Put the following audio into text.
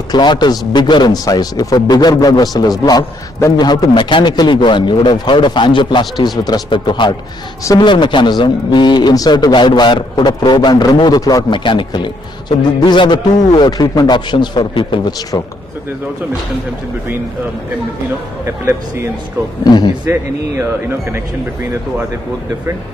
Clot is bigger in size. If a bigger blood vessel is blocked, then we have to mechanically go in. You would have heard of angioplasties with respect to heart. Similar mechanism, we insert a guide wire, put a probe and remove the clot mechanically. So these are the two treatment options for people with stroke. So there's also misconception between epilepsy and stroke. Is there any connection between the two? Are they both different?